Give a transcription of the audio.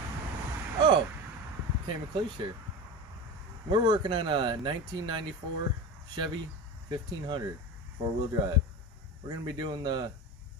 Oh, K McLeish here. We're working on a 1994 Chevy 1500 four-wheel drive. We're going to be doing the